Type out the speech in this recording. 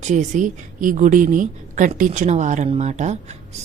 చేసి ఈ గుడిని కట్టించిన వారన్నమాట.